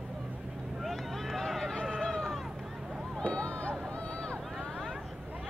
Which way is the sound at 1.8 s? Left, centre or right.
Centre.